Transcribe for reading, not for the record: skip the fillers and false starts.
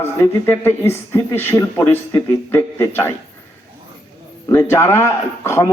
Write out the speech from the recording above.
রাজনীতিতে একটা স্থিতিশীল পরিস্থিতি দেখতে চাই, মানে যারা ক্ষমতা।